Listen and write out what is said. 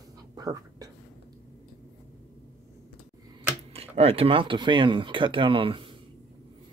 Perfect. All right, to mount the fan and cut down on